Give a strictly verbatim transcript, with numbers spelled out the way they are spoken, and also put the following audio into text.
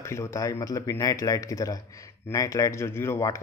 Feel होता है, मतलब कि नाइट लाइट की तरह। नाइट लाइट जो जीरो वाट।